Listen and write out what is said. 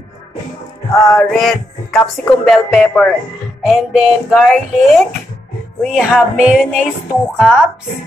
Red capsicum bell pepper. And then garlic. We have mayonnaise, 2 cups.